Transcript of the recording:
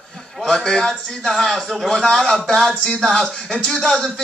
But a bad seed in the house. There was not a bad seed in the house. In 2015.